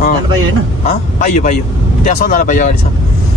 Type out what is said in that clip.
पाइयो होइन? पाइयो पाइयो, त्यहाँ सबजना पाइयो, अगाडि छ।